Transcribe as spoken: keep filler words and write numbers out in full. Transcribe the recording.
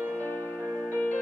(no speech)